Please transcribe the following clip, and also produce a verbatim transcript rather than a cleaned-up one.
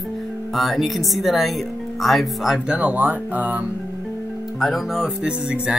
Uh, and you can see that I, I've, I've done a lot. Um, I don't know if this is exactly.